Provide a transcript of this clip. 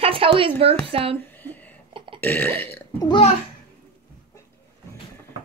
That's how his burps sound. Bruh.